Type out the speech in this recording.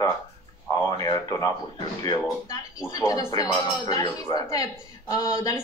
A on je eto napustio tijelo u svom primarnom periodu vremena. Da li